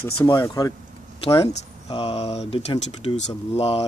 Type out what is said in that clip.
The semi-aquatic plant, they tend to produce a lot